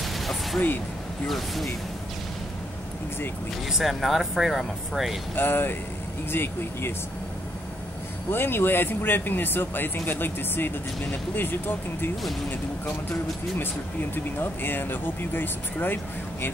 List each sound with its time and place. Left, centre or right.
0.0 s music: centre
1.2 s speech: centre
3.6 s speech: centre
5.3 s speech: left
8.3 s speech: left
14.1 s speech: left